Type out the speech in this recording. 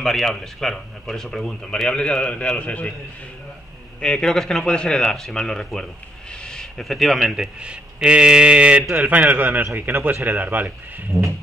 Variables, claro, por eso pregunto. En variables ya lo sé, sí. Creo que es que no puedes heredar, si mal no recuerdo. Efectivamente. El final es lo de menos aquí, que no puedes heredar, vale.